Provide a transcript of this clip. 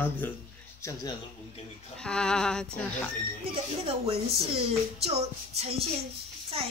像这样的文给你看。啊，真好。那个文是就呈现在。